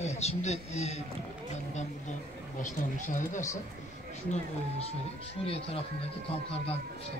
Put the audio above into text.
Evet, şimdi yani ben burada başkanım müsaade ederse şunu söyleyeyim. Suriye tarafındaki kamplardan işte.